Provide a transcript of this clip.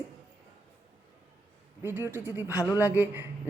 ভিডিওটি যদি ভালো লাগে।